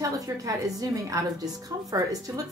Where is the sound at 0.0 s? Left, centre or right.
Right.